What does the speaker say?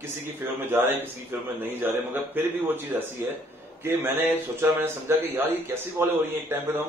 किसी की फेवर में जा रहे हैं, किसी की फेवर में नहीं जा रहे, मगर फिर भी वो चीज ऐसी है कि मैंने सोचा, मैंने समझा कि यार ये कैसी बॉलें हो रही है। एक टाइम पे तो हम।